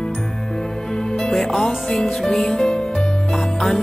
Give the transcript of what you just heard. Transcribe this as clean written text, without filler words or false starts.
Where all things real are.